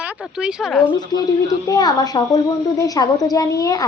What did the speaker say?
তো তুই সরা। রমিস ক্রিয়েটিভিটিতে আমার সকল বন্ধুদের স্বাগত জানিয়ে।